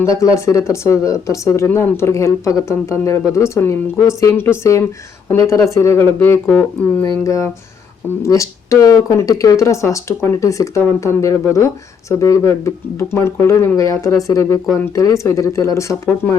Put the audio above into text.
ಒಂದೇ ಕಲರ್ ಸೀರೆ ತರ್ಸೋದ್ರಿಂದ ಅಂಥವ್ರಿಗೆ ಹೆಲ್ಪ್ ಆಗುತ್ತೆ ಅಂತಂದು ಹೇಳ್ಬೋದು. ಸೊ ನಿಮಗೂ same to same ಒಂದೇ ಥರ ಸೀರೆಗಳು ಬೇಕು, ಹಿಂಗೆ ಎಷ್ಟು ಕ್ವಾಂಟಿಟಿ ಕೇಳ್ತೀರೋ ಸೊ ಅಷ್ಟು ಕ್ವಾಂಟಿಟಿ ಸಿಗ್ತಾವಂತಂದು ಹೇಳ್ಬೋದು. ಸೊ ಬೇಗ ಬೇಗ ಬುಕ್ ಮಾಡ್ಕೊಳ್ರಿ ನಿಮ್ಗೆ ಯಾವ ಥರ ಸೀರೆ ಬೇಕು ಅಂತೇಳಿ. ಸೊ ಇದೇ ರೀತಿ ಎಲ್ಲರೂ ಸಪೋರ್ಟ್ ಮಾಡಿ.